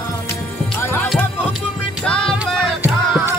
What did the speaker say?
آیا او محب مٹھا میں کھاویں۔